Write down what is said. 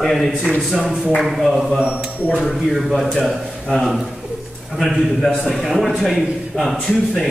And it's in some form of order here, but I'm going to do the best I can. I want to tell you two things.